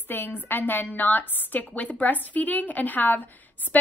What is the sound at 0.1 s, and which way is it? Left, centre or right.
A woman's voice, left.